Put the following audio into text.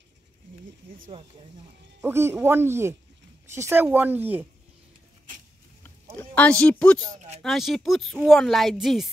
This one. Okay, 1 year. She said 1 year. And she puts one like this.